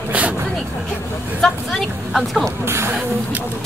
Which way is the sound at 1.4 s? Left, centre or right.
Centre.